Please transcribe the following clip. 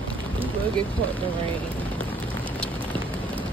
We will get caught in the rain.